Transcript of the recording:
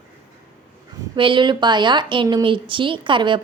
వెల్లుల్లిపాయ, ఎండుమిర్చి, కరివేపాకు.